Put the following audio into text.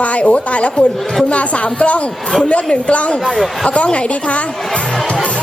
โอ้ตายแล้วคุณ คุณมาสามกล้อง คุณเลือกหนึ่งกล้อง เอากล้องไหนดีคะ